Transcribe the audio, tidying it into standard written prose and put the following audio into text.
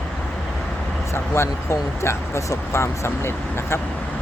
สักวันคงจะประสบความสำเร็จนะครับ